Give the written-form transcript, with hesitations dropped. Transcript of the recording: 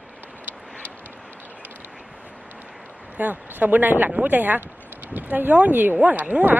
Thấy không? Sao bữa nay lạnh quá chay hả? Nay gió nhiều quá, lạnh quá hả?